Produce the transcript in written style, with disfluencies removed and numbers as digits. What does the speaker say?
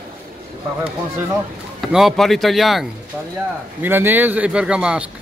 Parli français, no? No, parlo italian. Italian. Milanes e bergamasc.